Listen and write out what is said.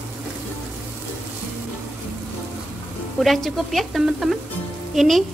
Udah cukup ya teman-teman. Ini.